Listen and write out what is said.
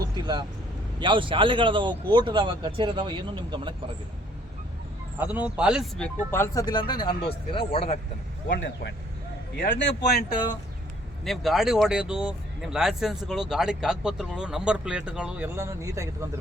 ಗೊತ್ತಿಲ್ಲ, ಯಾವ ಶಾಲೆಗಳದಾವ, ಕೋರ್ಟ್ ಅದಾವ, ಕಚೇರಿ ಅದಾವ, ಏನೂ ನಿಮ್ಮ ಗಮನಕ್ಕೆ ಬರೋದಿಲ್ಲ. ಅದನ್ನು ಪಾಲಿಸಬೇಕು. ಪಾಲಿಸೋದಿಲ್ಲ ಅಂದರೆ ನೀವು ಅನುಭವಿಸ್ತೀರ, ಒಡೆದಾಕ್ತಾನೆ. ಒಂದನೇ ಪಾಯಿಂಟ್. ಎರಡನೇ ಪಾಯಿಂಟ್, ನೀವು ಗಾಡಿ ಹೊಡೆಯೋದು, ನಿಮ್ಮ ಲೈಸೆನ್ಸ್ಗಳು, ಗಾಡಿ ಕಾಗದಪತ್ರಗಳು, ನಂಬರ್ ಪ್ಲೇಟ್ಗಳು ಎಲ್ಲನೂ ನೀಟಾಗಿ ಇಟ್ಕೊಂಡಿರ್ಬೇಕು.